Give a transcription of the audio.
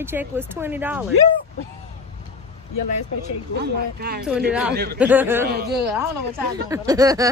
Paycheck was $20. Your last paycheck was what? $20. Good. I don't know what y'all doing.